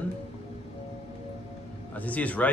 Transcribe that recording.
As you see, it's right.